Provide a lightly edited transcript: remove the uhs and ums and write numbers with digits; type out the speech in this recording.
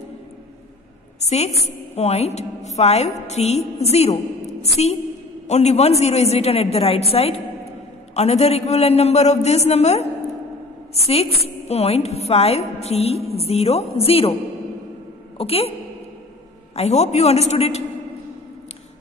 6.530. See, only one zero is written at the right side. Another equivalent number of this number, 6.5300. Okay, I hope you understood it.